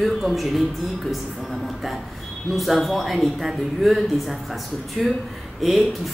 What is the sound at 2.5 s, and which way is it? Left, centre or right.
A woman's voice, centre.